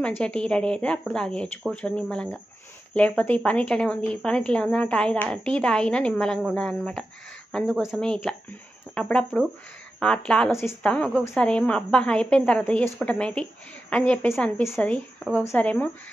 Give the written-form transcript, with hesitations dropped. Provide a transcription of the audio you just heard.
మంచిగా tea ready అయితే అప్పుడు తాగేయచ్చు కూర్చొని నిమ్మలంగా. లేకపోతే ఈ పని ఇట్లనే ఉంది, ఈ పని ఇట్లనే ఉంది అని టీ తాగినా నిమ్మలంగా ఉండదు అనమాట. అందుకోసమే ఇట్లా అప్పుడప్పుడు అట్లా ఆలోచిస్తా. ఒక్కొక్కసారి ఏమో అబ్బా అయిపోయిన తర్వాత చేసుకుంటాం అయితే అని చెప్పేసి అనిపిస్తుంది. ఒక్కొక్కసారి ఏమో.